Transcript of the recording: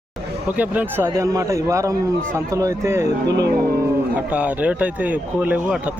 Okay friends, అదే అనమాట. ఈ వారం సంతలో అయితే ఎద్దులు అట్లా రేట్ అయితే ఎక్కువ లేవు, అట్లా.